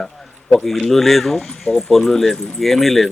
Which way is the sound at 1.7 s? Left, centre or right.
Centre.